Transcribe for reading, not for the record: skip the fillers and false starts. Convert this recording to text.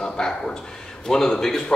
Not backwards. One of the biggest